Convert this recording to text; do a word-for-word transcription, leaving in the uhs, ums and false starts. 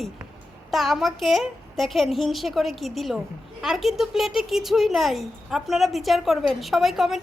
তা আমাকে দেখেন হিংসে করে কি দিল, আর কিন্তু প্লেটে কিছুই নাই। আপনারা বিচার করবেন, সবাই কমেন্ট।